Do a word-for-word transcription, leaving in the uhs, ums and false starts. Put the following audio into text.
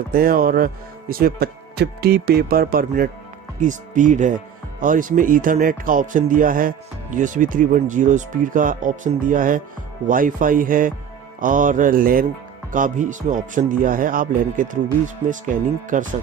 सकते हैं। और इसमें fifty paper पर मिनट की स्पीड है और इसमें ईथरनेट का ऑप्शन दिया है, U S B three point zero speed का ऑप्शन दिया है, वाईफाई है और लैन का भी इसमें ऑप्शन दिया है। आप लैन के थ्रू भी इसमें स्कैनिंग कर सकते।